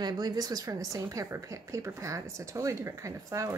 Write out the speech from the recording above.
I believe this was from the same paper pad. It's a totally different kind of flower.